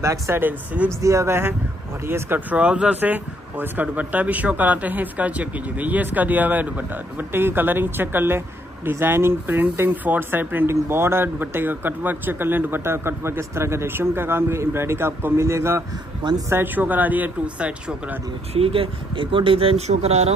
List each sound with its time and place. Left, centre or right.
0.0 s speech: right
0.4 s speech: right
0.8 s speech: right
2.5 s speech: centre; by 15.8 s right
16.2 s speech: right
16.4 s speech: right
19.1 s speech: right